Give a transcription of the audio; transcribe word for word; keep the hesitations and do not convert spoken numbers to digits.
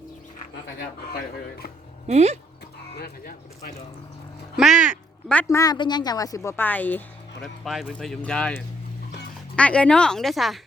มากะยะบ่ไปเลย หืม มากะยะบ่ไปดอก มาบัดมาเป็นหยังจังว่าสิบ่ไป บ่ได้ไปเป็นพยมยาย อ่ะเอื้อน้องเด้อซะ